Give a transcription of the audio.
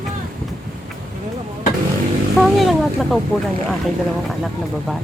So, yan lang at nakaupo na yung aking dalawang anak na babae.